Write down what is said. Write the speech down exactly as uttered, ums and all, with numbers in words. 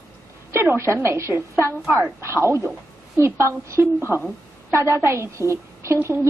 这种审美是三二好友，一帮亲朋，大家在一起听听。